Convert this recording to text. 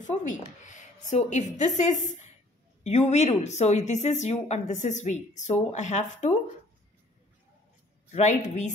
For V. So if this is UV rule, so this is U and this is V. So I have to write V.